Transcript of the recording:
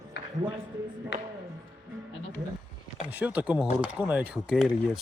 А ще в такому городку навіть хокей є.